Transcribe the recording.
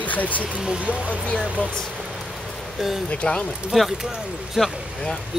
Geeft City Mondial ook weer wat reclame. Wat reclame. Ja. Ja.